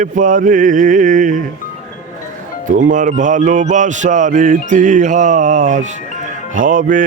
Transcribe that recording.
পারে, তোমার ভালোবাসার ইতিহাস হবে।